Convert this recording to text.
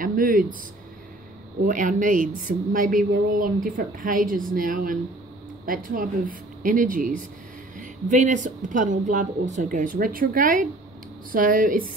Our moods or our needs. Maybe we're all on different pages now and that type of energies. Venus, the planet of love, also goes retrograde. So it's